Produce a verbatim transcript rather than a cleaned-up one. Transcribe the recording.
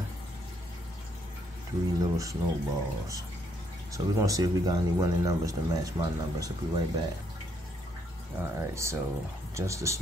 Three little snowballs. So we're gonna see if we got any winning numbers to match my numbers. I'll be right back. All right, so just the